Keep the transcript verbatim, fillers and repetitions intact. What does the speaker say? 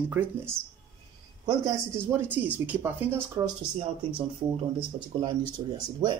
Greatness. Well, guys, it is what it is. We keep our fingers crossed to see how things unfold on this particular news story, as it were.